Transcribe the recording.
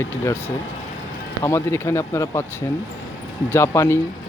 ট্রেডার্সে। আমাদের এখানে আপনারা পাচ্ছেন জাপানি।